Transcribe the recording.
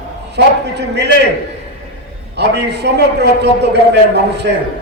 সবকিছু মিলে আমি সমগ্র 14 গ্রামের মানুষের।